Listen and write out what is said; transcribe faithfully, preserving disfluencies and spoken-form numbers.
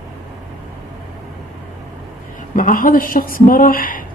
مع هذا الشخص ما راح.